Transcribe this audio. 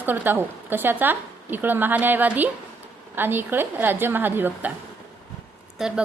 करत आहोत. कशाचा? इकडं महान्यायवादी आणि इकडे राज्य महाधिवक्ता. तर.